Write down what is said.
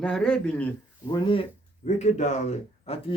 На гребені вони викидали, а ті.